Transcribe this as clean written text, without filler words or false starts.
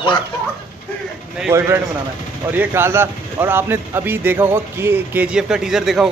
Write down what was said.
Boyfriend बनाना है। और ये काला, और आपने अभी देखा होगा कि KGF का टीजर देखा होगा।